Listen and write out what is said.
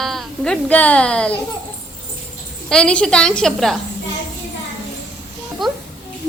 Good girl. ఏ Nishu, thanks చెప్పురా. చెప్పు.